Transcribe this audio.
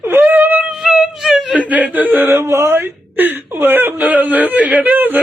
ভাই, আমার সব শেষ হয়ে যাইতেছে রে ভাই। ভাই, আপনারা যেখানে আছেন।